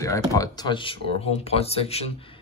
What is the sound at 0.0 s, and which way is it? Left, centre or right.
Speech, centre.